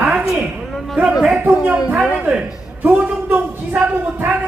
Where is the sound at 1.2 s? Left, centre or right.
Centre.